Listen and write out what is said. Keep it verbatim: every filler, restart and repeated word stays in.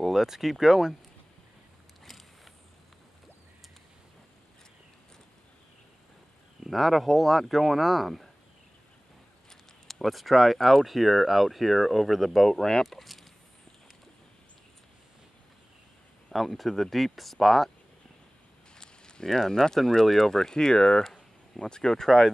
Let's keep going. Not a whole lot going on. Let's try out here, out here over the boat ramp. Out into the deep spot. Yeah, nothing really over here. Let's go try